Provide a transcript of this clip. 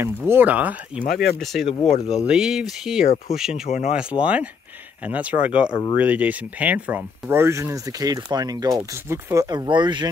And water, you might be able to see the water. The leaves here are pushed into a nice line, and that's where I got a really decent pan from. Erosion is the key to finding gold. Just look for erosion.